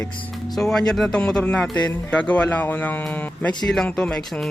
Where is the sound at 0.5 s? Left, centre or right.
Centre.